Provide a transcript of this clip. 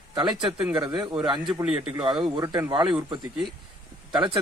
தலைச்சத்துங்கிறது ஒரு 5.8 கிலோ, அதாவது 1 டன் வாழை உற்பத்திக்கு தலைச்சத்து.